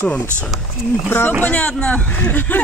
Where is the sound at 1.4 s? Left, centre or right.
Left.